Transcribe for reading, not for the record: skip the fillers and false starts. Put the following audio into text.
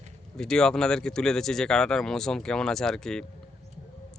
Video আপনাদেরকে তুলে দিচ্ছি যে কাড়াটার মৌসুম কেমন আছে আর কি।